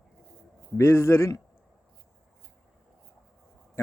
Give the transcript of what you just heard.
Bezlerin.